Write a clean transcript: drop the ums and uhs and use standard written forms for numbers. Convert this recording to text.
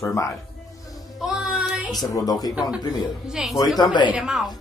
Mario. Oi! Você falou Donkey Kong primeiro. Gente, foi também. Ele é mal?